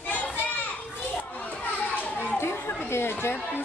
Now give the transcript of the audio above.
Do you have the Japanese?